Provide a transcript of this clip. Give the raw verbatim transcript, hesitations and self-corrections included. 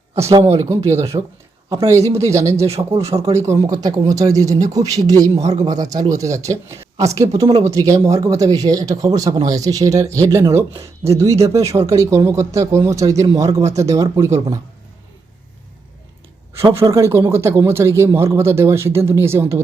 আসসালামু আলাইকুম প্রিয় দর্শক, আপনারা ইতিমধ্যেই জানেন যে সকল সরকারি কর্মকর্তা কর্মচারীদের জন্য খুব শীঘ্রই মহার্ঘ ভাতা চালু হতে যাচ্ছে। আজকে প্রথম আলো পত্রিকায় মহার্ঘ ভাতা বিষয়ে একটা খবর ছাপানো হয়েছে। সেটার হেডলাইন হলো যে দুই ধাপে সরকারি কর্মকর্তা কর্মচারীদের মহার্ঘ ভাতা দেওয়ার পরিকল্পনা। সব সরকারি কর্মকর্তা কর্মচারীকে মহার্ঘ ভাতা দেওয়ার সিদ্ধান্ত নিয়েছে অন্তর্বর্তী।